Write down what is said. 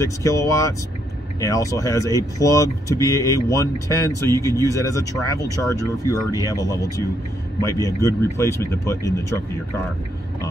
6 kilowatts. It also has a plug to be a 110, so you can use it as a travel charger if you already have a level 2. Might be a good replacement to put in the trunk of your car.